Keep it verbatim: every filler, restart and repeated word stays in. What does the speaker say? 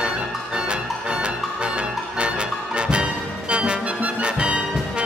(no speech)